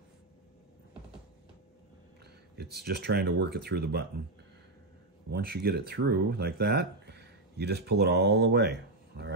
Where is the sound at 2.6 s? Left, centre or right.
Right.